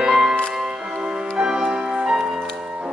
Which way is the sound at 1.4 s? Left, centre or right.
Centre.